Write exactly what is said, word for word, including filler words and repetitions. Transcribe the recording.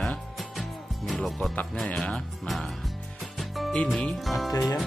Milo kotaknya ya. Nah, ini ada yang